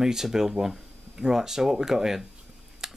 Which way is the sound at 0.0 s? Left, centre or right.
Centre.